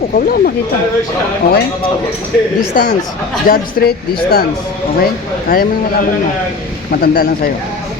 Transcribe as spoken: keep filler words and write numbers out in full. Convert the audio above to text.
Wala makita. Okay? Distance. Jab straight, distance. Okay? Kaya mo yung malaman mo. Matanda lang sa'yo.